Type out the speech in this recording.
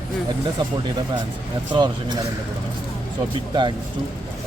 എന്നെ സപ്പോർട്ട് ചെയ്ത ഫാൻസ് എത്ര വർഷം കഴിഞ്ഞാലും എന്റെ കൂടെ. So big thanks to.